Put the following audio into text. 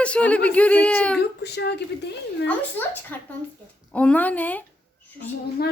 Şöyle bir göreyim. Saçı gökkuşağı gibi değil mi? Ama şunu çıkartmamız gerek. Onlar ne? Ama onlar